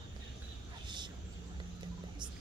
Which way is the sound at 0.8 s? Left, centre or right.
Centre.